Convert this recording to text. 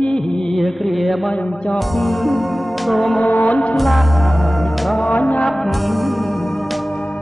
គ្រាបញ្ចប់ សូមអូនឆ្លាក់ប្រញាប់។